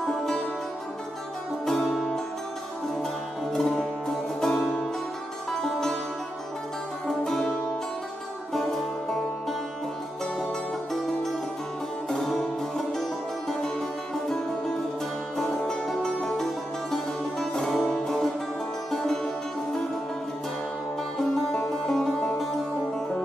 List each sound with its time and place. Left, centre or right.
0.0 s music: centre
1.7 s music: centre
3.5 s music: centre
5.6 s music: centre
7.1 s music: centre
8.5 s music: centre
12.1 s music: centre
21.8 s music: centre